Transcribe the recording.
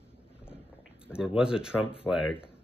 There was a Trump flag.